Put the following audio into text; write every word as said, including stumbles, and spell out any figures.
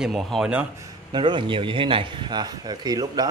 Mồ hôi nó nó rất là nhiều như thế này. À, khi lúc đó.